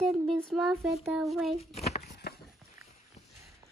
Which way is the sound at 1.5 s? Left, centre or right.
Left.